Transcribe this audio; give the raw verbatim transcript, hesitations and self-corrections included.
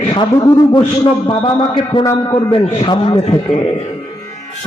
সাধুগুরু বৈষ্ণব বাবা মাকে প্রণাম করবেন সামনে থেকে।